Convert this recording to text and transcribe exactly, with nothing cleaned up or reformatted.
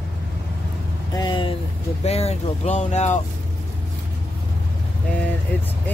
And the bearings were blown out, and it's